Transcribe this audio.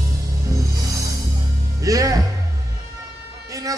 Yeah. In a